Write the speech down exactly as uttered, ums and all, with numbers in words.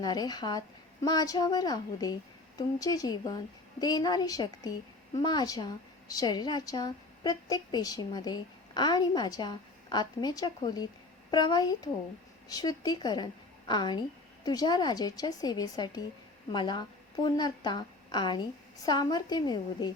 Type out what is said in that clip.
हात माझ्यावर राहू दे. तुमचे जीवन देणारी शक्ती माझ्या शरीराच्या प्रत्येक पेशीमध्ये आणि माझ्या आत्म्याच्या खोलीत प्रवाहित हो. शुद्धीकरण आणि तुझ्या राजाच्या सेवेसाठी मला पूर्णता आणि सामर्थ्य मिळवू दे.